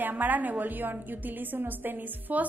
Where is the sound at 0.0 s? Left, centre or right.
Right.